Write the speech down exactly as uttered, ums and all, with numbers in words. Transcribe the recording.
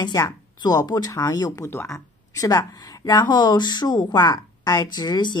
一下，左不长右不短，是吧？然后竖画，哎，直行。